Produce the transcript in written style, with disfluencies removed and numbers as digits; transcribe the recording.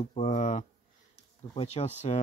După ce o să